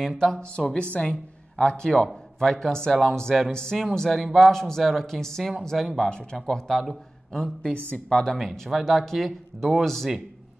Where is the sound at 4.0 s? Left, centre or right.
Centre.